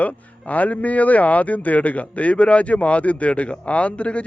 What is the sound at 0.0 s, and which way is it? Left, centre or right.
Speech, left.